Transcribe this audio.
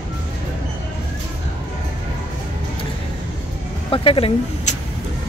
Pues, ¿qué creen?